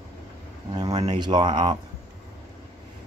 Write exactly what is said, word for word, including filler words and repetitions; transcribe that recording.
And when these light up,